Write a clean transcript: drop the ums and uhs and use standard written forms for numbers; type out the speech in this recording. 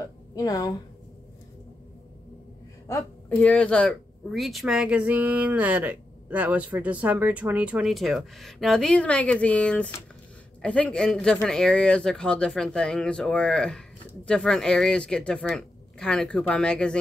You know. Up here's a Reach magazine that was for December 2022. Now these magazines, I think in different areas they're called different things, or different areas get different kind of coupon magazines.